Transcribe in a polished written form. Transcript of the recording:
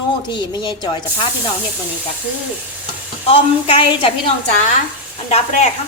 ที่แม่ยายจอยจะพาพี่น้องเฮ็ดมื้อนี้ก็คือ อ่อมไก่จ้ะพี่น้องจ๋าอันดับแรก